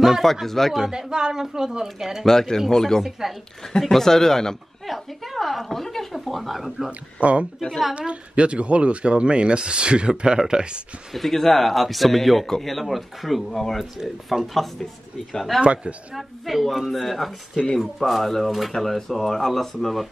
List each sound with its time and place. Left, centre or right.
0.2 s speech: centre
0.8 s speech: centre
2.2 s speech: centre
3.0 s speech: centre
3.8 s speech: centre
4.8 s speech: centre
6.9 s speech: right
11.1 s speech: centre
13.7 s speech: centre
15.6 s speech: right
16.2 s speech: centre